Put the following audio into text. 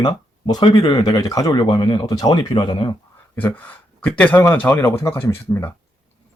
뭐 설비를 내가 이제 가져오려고 하면은 어떤 자원이 필요하잖아요. 그래서 그때 사용하는 자원이라고 생각하시면 좋습니다.